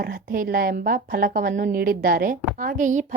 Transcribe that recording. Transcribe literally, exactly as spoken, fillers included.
ಅರ್ಹತೆ ಇಲ್ಲ ಎಂಬ ಫಲಕವನ್ನು ನೀಡಿದ್ದಾರೆ. ಹಾಗೆ ಈ.